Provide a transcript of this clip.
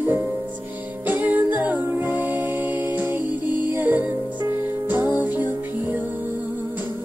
In the radiance of your pure.